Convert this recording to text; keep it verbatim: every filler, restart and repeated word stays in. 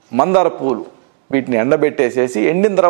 మందార పూలు వీటిని ఎండబెట్టేసేసి ఎండిన తర్వాత.